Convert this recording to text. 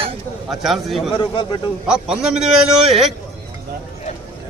ఆ ఛాన్స్ నీకు. రూపాయలు పెట్టు. 19,000.